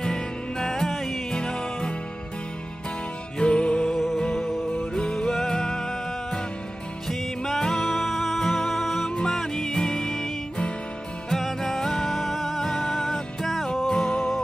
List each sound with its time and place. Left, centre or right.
0.0 s music: left
1.3 s music: left
3.3 s music: left
3.9 s music: centre
4.7 s music: left
7.1 s music: centre
7.6 s music: centre
7.9 s music: centre
9.1 s music: left
11.6 s music: centre